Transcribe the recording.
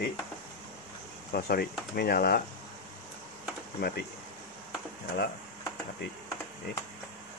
Oh sorry, ini nyala, ini mati, nyala, mati. Ini.